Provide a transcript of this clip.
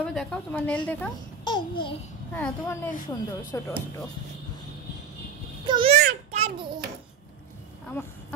দেখাও তোমার নেল দেখাও। হ্যাঁ, তোমার নেল সুন্দর, ছোট ছোট। আমার।